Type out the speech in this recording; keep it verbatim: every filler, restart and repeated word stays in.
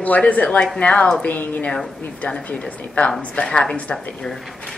What is it like now being, you know, you've done a few Disney films, but having stuff that you're